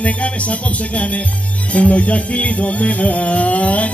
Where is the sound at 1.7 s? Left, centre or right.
Left.